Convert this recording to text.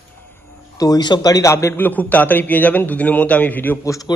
তো এইসব গাড়ির আপডেটগুলো খুব তাড়াতাড়ি পেয়ে যাবেন, দুদিনের মধ্যে আমি ভিডিও পোস্ট করে।